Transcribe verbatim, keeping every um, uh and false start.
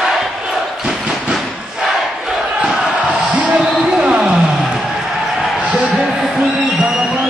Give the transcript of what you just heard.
Ще дві секунди.